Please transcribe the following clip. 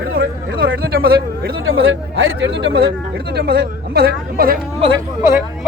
700 700 750 750 1750 750 50 50 50 50.